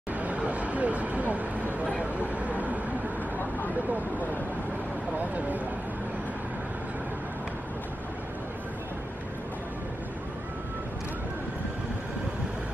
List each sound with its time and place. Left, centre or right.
0.1 s vehicle: right
5.2 s speech: right